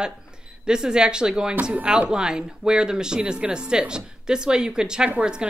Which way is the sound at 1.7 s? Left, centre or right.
Right.